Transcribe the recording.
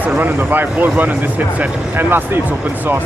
That run on the Vive will run on this headset. And lastly, it's open source.